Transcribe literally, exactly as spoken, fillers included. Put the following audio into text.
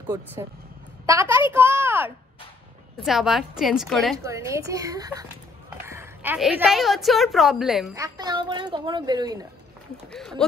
করছে, তাড়াতাড়ি কর। আবার চেঞ্জ করে করে নিয়েছি। এটাই হচ্ছে ওর প্রবলেম। একটা জামা পরে আমি কখনো বেরোই না। ও।